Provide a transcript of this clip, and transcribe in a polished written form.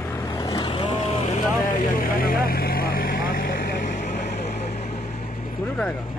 तो जन्नत है या जहन्नम है? हाँ। उसको नहीं उठाएगा।